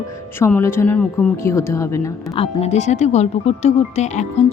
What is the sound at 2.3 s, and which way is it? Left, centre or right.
Speech, left.